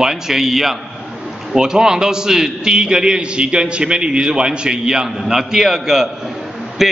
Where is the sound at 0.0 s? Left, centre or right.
Centre.